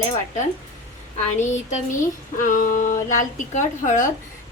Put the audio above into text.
वाटण. आणि इथं मी लाल तिखट, हळद.